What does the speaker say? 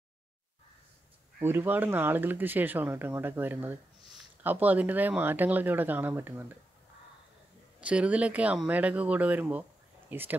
ഒരുപാട് നാളുകൾക്ക് ശേഷമാണ് കേട്ടോ ഇങ്ങോട്ടൊക്കെ വരുന്നത്. അപ്പോൾ അതിന്റേതായ മാറ്റങ്ങളൊക്കെ ഇവിടെ കാണാൻ പറ്റുന്നുണ്ട്. ചെറുതിലൊക്കെ അമ്മയുടെ ഒക്കെ കൂടെ വരുമ്പോൾ ഈ സ്റ്റെപ്പ്.